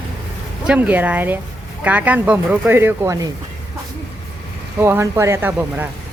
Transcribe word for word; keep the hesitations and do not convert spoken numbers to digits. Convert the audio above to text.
ચમ ઘેર આયા રે? કાકાને ભમરો કઈ રહ્યો કોની ઓહન પર હતા ભમરા.